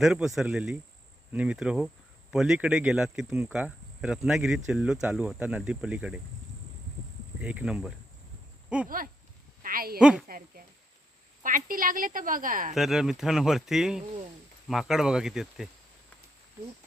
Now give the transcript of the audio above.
धर पसरलेली. आणि मित्र हो, पलीकडे गेलात की तुमका रत्नागिरी चेल्लो चालू होता नदी पलीकडे. एक नंबर. होय. काय येण्यासारख्या पाटी लागले तर बघा. तर मित्रांनो, वरती हो. माकड बघा किती आहेत ते. खूप.